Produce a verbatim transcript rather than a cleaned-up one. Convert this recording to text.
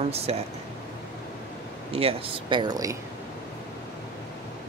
Set. Yes, barely.